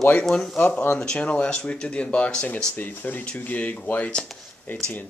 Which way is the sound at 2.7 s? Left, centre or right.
Left.